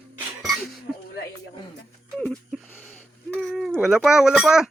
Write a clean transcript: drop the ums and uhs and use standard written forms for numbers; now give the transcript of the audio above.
Wala pa, wala pa.